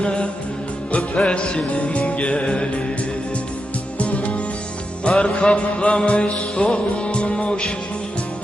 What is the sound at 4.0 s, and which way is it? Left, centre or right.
Music, left.